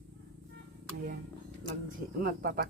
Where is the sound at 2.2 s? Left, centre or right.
Right.